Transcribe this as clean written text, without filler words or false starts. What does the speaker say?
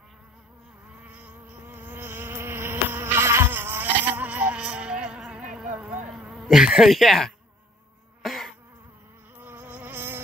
Yeah.